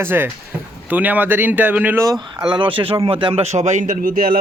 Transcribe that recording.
আছে, তো উনি আমাদের ইন্টারভিউ নিল। আল্লাহর অশেষ রহমতে আমরা সবাই ইন্টারভিউতে।